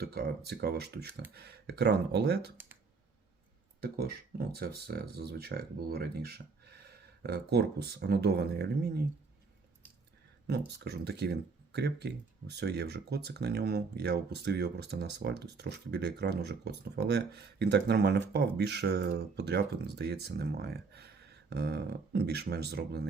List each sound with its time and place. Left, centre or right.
0.0 s speech: right
3.8 s speech: right
10.8 s speech: right